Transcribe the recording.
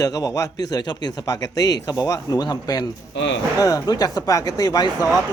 สือก็บอกว่าพี่เสือชอบกินสปาเกตตี้เขาบอกว่าหนูทำเป็น เออ เออ รู้จักสปาเกตตี้ white sauce.